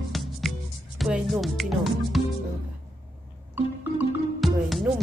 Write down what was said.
เปื่อยนุ่มพี่น้อง เบิ่งค่ะ เปื่อยนุ่ม